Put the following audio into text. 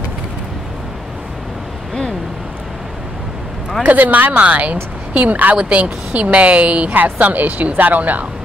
Because in my mind, I would think he may have some issues. I don't know.